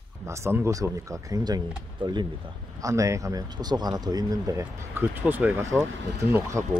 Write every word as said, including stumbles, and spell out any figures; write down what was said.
낯선 곳에 오니까 굉장히 떨립니다. 안에 가면 초소가 하나 더 있는데 그 초소에 가서 등록하고.